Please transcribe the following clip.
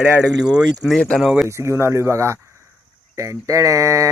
अडकली हो इथनं येताना पैसे घेऊन आलोय बघा. टॅन.